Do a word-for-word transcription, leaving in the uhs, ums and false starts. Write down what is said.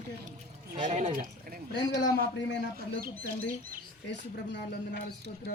ప్రేమ గల మా ప్రియమైన పరలోకపు తండ్రి యేసు ప్రభు నామములో వందనాలు, స్తోత్రాలు.